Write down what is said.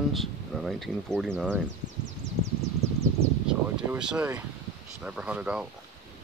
And a 1949. So like they always say, just never hunt it out.